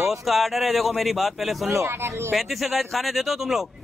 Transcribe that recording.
Boss का order है, देखो मेरी बात पहले सुन लो। 35 से ज्यादा खाने देते हो तुम लोग?